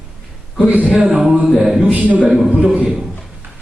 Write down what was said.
거기서 헤어나오는데 60년 가지고는 부족해요.